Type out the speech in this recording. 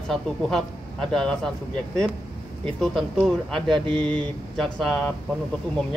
1 KUHP ada alasan subjektif, itu tentu ada di jaksa penuntut umumnya.